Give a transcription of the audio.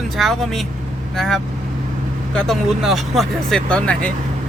เช้าก็มีนะครับ ก็ต้องลุ้นเอาว่าจะเสร็จตอนไหน